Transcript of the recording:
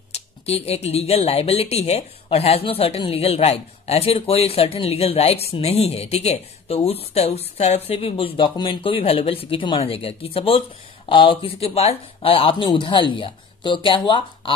कि एक legal liability है और has no certain legal right, या फिर कोई certain legal rights नहीं है, ठीक है, तो उस तरफ से भी उस डॉक्यूमेंट को भी वैल्यूएबल सिक्योरिटी माना जाएगा। कि सपोज किसी के पास आपने उधार लिया तो क्या हुआ,